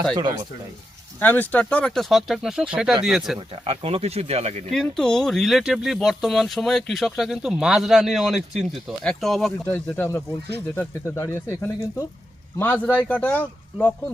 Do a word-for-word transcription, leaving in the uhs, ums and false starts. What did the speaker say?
অবস্থায় Amistar top একটা ছত্রাকনাশক সেটা দিয়েছেন, আর কোনো কিছু দেওয়া লাগেনি। কিন্তু রিলেটিভলি বর্তমান সময়ে কৃষকরা কিন্তু মাজরা নিয়ে অনেক চিন্তিত। একটা অবাক যেটা আমরা বলছি, যেটা খেতে দাঁড়িয়েছে, এখানে কিন্তু মাজরাই কাটা লক্ষণ।